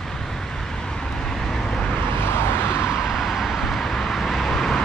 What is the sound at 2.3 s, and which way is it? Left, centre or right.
Vehicle, left.